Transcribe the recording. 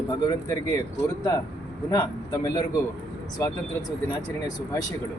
ಭಗವಂತರಿಗೆ ಕೋರುತ್ತಾ ಪುನಃ ತಮ್ಮೆಲ್ಲರಿಗೂ ಸ್ವಾತಂತ್ರ್ಯೋತ್ಸವ ದಿನಾಚರಣೆಯ ಶುಭಾಶಯಗಳು.